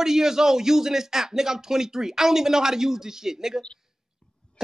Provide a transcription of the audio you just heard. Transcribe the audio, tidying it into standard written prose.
Years old using this app. Nigga, I'm 23. I don't even know how to use this shit, nigga.